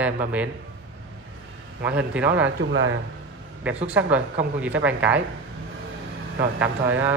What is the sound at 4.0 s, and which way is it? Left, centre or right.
A man's voice, centre.